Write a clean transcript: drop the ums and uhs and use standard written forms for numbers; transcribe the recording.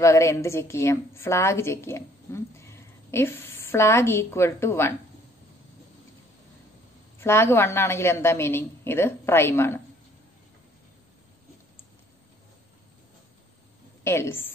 പകരം എന്ത് ചെക്ക് ചെയ്യാം? ഫ്ലാഗ് ചെക്ക് ചെയ്യാം. If flag equal to 1, flag 1 ആണെങ്കിൽ എന്താ മീനിങ്? ഇത് പ്രൈം ആണ്. എൽസ്.